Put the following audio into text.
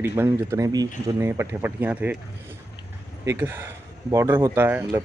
तकरीबन जितने भी जो नए पट्ठे पट्टियाँ थे, एक बॉर्डर होता है, मतलब।